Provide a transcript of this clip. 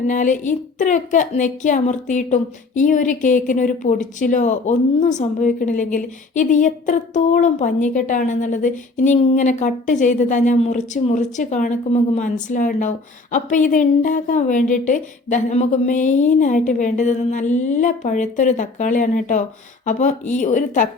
പറഞ്ഞാൽ ഇത്രയൊക്കെ നെക്കി അമർത്തിയിട്ടും ഈ ഒരു കേക്കിനൊരു പൊടിച്ചിലോ ഒന്നും സംഭവിക്കണില്ലെങ്കിൽ ഇത് എത്രത്തോളം പഞ്ഞിക്കെട്ടാണെന്നുള്ളത് ഇനി ഇങ്ങനെ കട്ട് ചെയ്തതാ ഞാൻ മുറിച്ച് മുറിച്ച് കാണിക്കുമ്പോൾ മനസ്സിലാവുണ്ടാവും. അപ്പോൾ ഇത് ഉണ്ടാക്കാൻ വേണ്ടിയിട്ട് ഇതാ നമുക്ക് മെയിനായിട്ട് വേണ്ടത് നല്ല പഴുത്തൊരു തക്കാളിയാണ് കേട്ടോ. അപ്പോൾ ഈ ഒരു